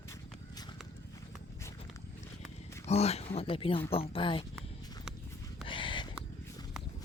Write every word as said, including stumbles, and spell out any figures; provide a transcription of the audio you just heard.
โอ้ยหมดเลยพี่น้องป่องไป